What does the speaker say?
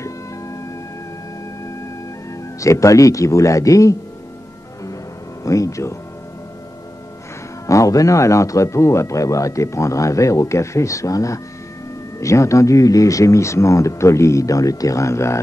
C'est Polly qui vous l'a dit? Oui, Joe. En revenant à l'entrepôt, après avoir été prendre un verre au café ce soir-là, j'ai entendu les gémissements de Polly dans le terrain vague.